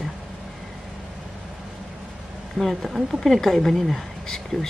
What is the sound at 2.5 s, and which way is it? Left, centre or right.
A woman's voice, centre.